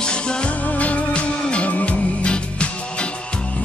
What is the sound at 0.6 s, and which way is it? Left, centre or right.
Music, left.